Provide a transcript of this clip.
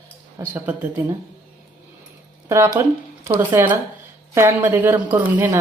अशा पद्धतीनं. तर आपण थोडंसं याला पॅनमध्ये गरम करून घेणार.